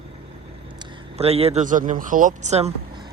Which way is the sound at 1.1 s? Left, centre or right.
Centre.